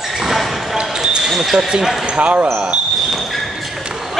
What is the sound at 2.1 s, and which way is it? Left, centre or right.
Speech, right.